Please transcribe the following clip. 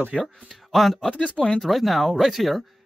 Here. And at this point, right now, right here,